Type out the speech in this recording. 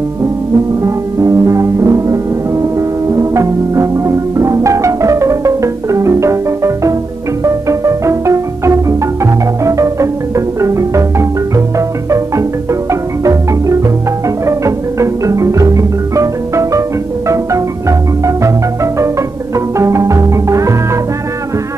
(no speech)